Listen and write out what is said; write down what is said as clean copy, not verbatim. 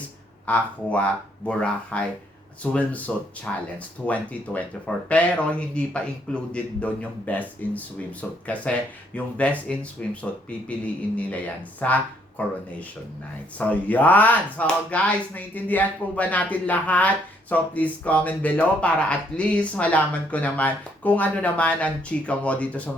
Aqua Boracay Swimsuit Challenge 2024. Pero hindi pa included doon yung Best in Swimsuit kasi yung Best in Swimsuit, pipiliin nila yan sa Coronation Night. So, yan! So, guys, naintindihan po ba natin lahat? So, please comment below para at least malaman ko naman kung ano naman ang chika mo dito sa